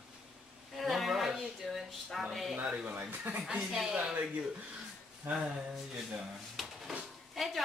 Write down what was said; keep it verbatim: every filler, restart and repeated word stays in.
Hello, how you doing? Stop it. No, Not even like that. You sound like you. Hi, how you doing? Hey.